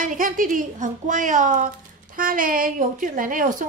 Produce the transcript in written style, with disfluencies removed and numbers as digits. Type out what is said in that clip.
你看弟弟很乖哦，他嘞有就奶奶有送。